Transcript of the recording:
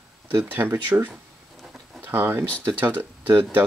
The temperature times the delta.